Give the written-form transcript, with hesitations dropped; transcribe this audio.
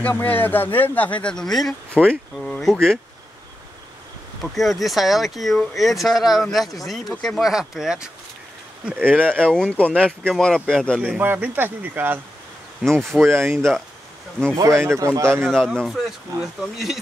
A mulher ia dar nele na venda do milho? Foi? Foi. Por quê? Porque eu disse a ela que ele só era honestozinho porque mora perto. Ele é o único honesto porque mora perto ali. Ele mora bem pertinho de casa. Não foi ainda contaminado, não. Frescura.